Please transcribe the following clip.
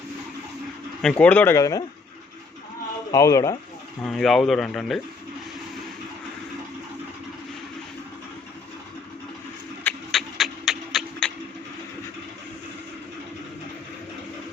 నేను కోడిదోడ కదనే? ఆవు దూడ. ఇది ఆవు దూడ అంటండి.